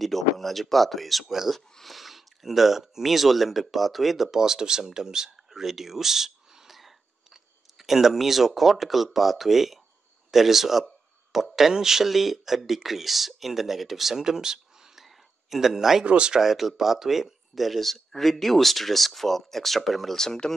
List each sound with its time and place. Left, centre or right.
0.0 s speech: centre
16.3 s speech: centre